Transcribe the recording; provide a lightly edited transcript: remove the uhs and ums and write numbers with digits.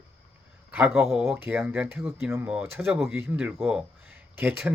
가가호호 개양된 태극기는 뭐 찾아보기 힘들고 개천.